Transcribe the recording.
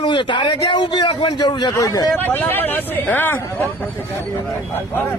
છે. તારે ક્યાં ઊભી રાખવાની જરૂર છે કોઈને? હે?